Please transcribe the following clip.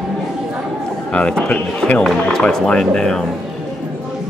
They have to put it in the kiln. That's why it's lying down.